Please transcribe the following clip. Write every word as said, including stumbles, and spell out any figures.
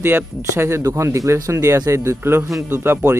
ইয়াত চাইছে, দুখন ডিক্লেৰেশ্যন দিয়া আছে। ডিক্লেৰেশ্যন দুটা পঢ়ি।